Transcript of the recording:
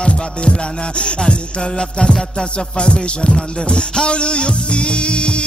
Babylon. A little after that, a sufferation on the. How do you feel?